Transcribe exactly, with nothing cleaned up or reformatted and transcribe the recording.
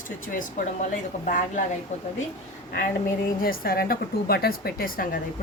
Stitch వేసుకోవడం వల్ల ఇది ఒక బ్యాగ్ లాగా అయిపోతుంది. అండ్ మీరు ఏం చేస్తారంటే, ఒక టూ బటన్స్ పెట్టేసినాం కదా ఇప్పుడు.